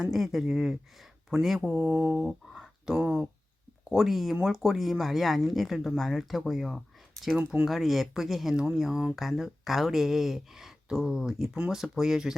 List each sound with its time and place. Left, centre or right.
0.0 s speech: centre
1.6 s speech: right
2.2 s a sound: centre
3.0 s speech: centre
3.9 s speech: centre
7.3 s speech: centre
7.7 s speech: centre
11.5 s speech: centre
11.8 s speech: centre